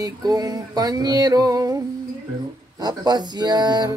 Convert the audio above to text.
Mi compañero a pasear.